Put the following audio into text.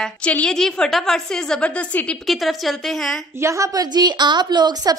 चलिए जी फटाफट से जबरदस्त सी टिप की तरफ चलते हैं। यहाँ पर जी आप लोग सब।